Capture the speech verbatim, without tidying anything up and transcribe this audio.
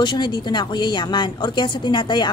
Na dito na ako yayaman or kaya sa tinataya.